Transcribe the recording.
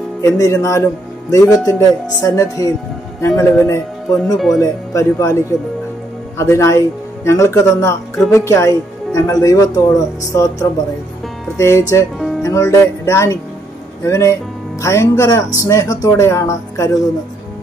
എന്നിരുന്നാലും ദൈവത്തിന്റെ സന്നിധിയിൽ ഞങ്ങളിവനെ പൊന്നുപോലെ പരിപാലിക്കുന്നുണ്ട്. അതിനായി ഞങ്ങൾക്ക് തന്ന കൃപയ്ക്കായി ഞങ്ങൾ ദൈവത്തോട് സ്തോത്രം പറയുന്നു. പ്രത്യേകിച്ച് ഞങ്ങളുടെ ഡാനി ഇവനെ ഭയങ്കര സ്നേഹത്തോടെയാണ് കരുതുന്നത്.